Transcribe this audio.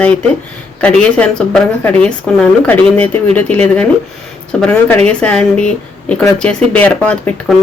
అయితే కడిగేసాను, శుభ్రంగా కడిగేసుకున్నాను. కడిగింది అయితే వీడియో తీయలేదు కానీ శుభ్రంగా కడిగేసానండి. ఇక్కడ వచ్చేసి బీరపాదు పెట్టుకున్నాను.